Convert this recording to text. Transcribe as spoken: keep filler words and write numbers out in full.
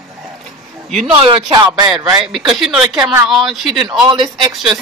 You know your child bad, right? Because you know the camera on, she doing all this extra.